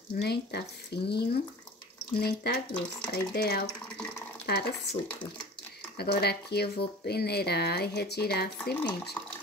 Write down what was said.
Nem tá fino, nem tá grosso, tá ideal para suco. Agora aqui eu vou peneirar e retirar a semente.